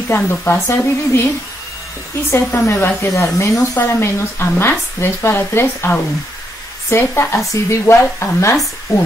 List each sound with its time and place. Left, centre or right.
0.1 s speech: left
2.3 s speech: left
8.9 s speech: left